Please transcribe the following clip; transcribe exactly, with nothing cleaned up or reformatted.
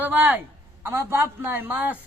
ভাই, আমার বাপ নাই, মা।